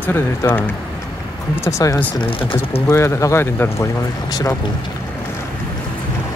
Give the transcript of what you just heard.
틀은 일단 computer science는 일단 계속 공부해 나가야 된다는 건 이건 확실하고.